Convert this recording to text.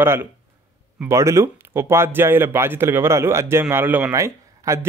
వివరాలు, బడులు, ఉపాధ్యాయుల బాధ్యతల వివరాలు అధ్యాయం 4లో ఉన్నాయి.